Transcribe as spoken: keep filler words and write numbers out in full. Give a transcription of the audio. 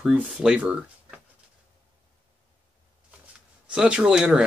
Improve flavor. So that's really interesting.